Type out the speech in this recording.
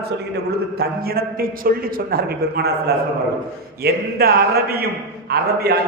சொல்கின்ற பொழுது தன் இனத்தை சொல்லி சொன்னார்கள் பெருமானார் ஸல்லல்லாஹு அலைஹி வஸல்லம் அவர்கள். எந்த அரபியும் அரபி.